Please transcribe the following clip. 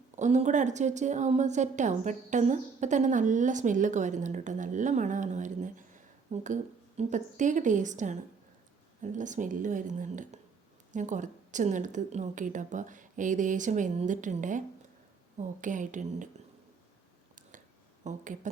ഒന്നും കൂടെ അടച്ച് വെച്ച് ആകുമ്പോൾ സെറ്റാവും പെട്ടെന്ന്. ഇപ്പം തന്നെ നല്ല സ്മെല്ലൊക്കെ വരുന്നുണ്ട് കേട്ടോ. നല്ല മണമാണ് വരുന്നത്. നമുക്ക് പ്രത്യേക ടേസ്റ്റാണ്. നല്ല സ്മെല്ല് വരുന്നുണ്ട്. ഞാൻ കുറച്ചൊന്നെടുത്ത് നോക്കിയിട്ടോ. അപ്പോൾ ഏകദേശം വെന്തിട്ടുണ്ട്, ഓക്കെ ആയിട്ടുണ്ട്. ഓക്കെ, ഇപ്പം.